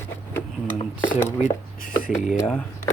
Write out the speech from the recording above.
มันสวิตช์เสีย